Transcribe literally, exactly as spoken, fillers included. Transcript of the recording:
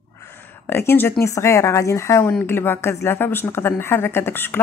ولكن جاتني صغيرة، غادي نحاول نقلبها هكا زلافه باش نقدر نحرك هذاك الشوكولاط.